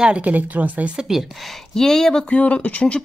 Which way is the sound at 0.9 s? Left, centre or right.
Centre.